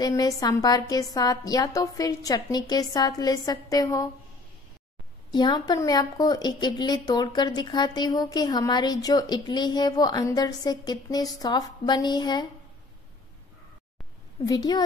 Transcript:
में सांभर के साथ या तो फिर चटनी के साथ ले सकते हो। यहाँ पर मैं आपको एक इडली तोड़कर दिखाती हूँ कि हमारी जो इडली है वो अंदर से कितनी सॉफ्ट बनी है। वीडियो।